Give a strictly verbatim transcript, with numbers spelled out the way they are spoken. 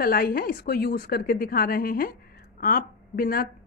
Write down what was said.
कलाई है, इसको यूज़ करके दिखा रहे हैं। आप बिना।